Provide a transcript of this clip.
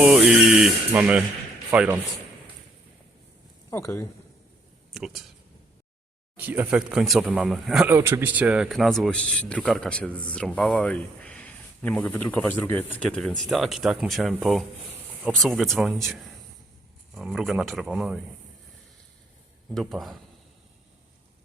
I mamy fajrant. Okej. Good. Taki efekt końcowy mamy. Ale oczywiście jak na złość drukarka się zrąbała i nie mogę wydrukować drugiej etykiety, więc i tak, i tak musiałem po obsługę dzwonić. Mruga na czerwono i dupa.